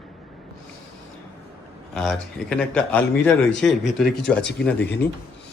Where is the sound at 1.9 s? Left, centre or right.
Centre.